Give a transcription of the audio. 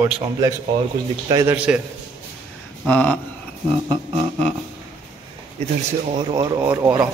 Sports complex और कुछ दिखता है इधर से? इधर से और।